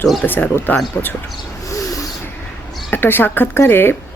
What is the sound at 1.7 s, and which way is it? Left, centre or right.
Owl, left.